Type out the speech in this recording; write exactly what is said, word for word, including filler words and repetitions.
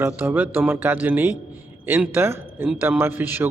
অর্থ হবে তোমার কাজে নেই। ইনতা ইনতা মাফি।